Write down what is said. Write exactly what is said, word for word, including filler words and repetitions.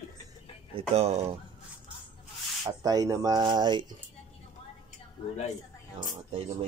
Ito, atay na may Gulay. Oh, atay na may.